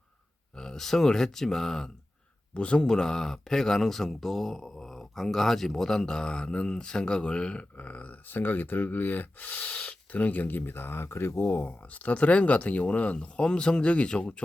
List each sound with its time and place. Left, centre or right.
0.6 s speech: centre
2.6 s speech: left
2.8 s speech: centre
7.8 s speech: left
8.3 s speech: left
9.6 s speech: left
10.1 s speech: left
11.3 s speech: left
12.1 s speech: left
13.1 s speech: left